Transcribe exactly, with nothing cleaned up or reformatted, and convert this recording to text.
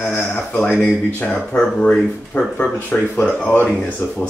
I feel like niggas be trying to perpetrate, per- perpetrate for the audience or for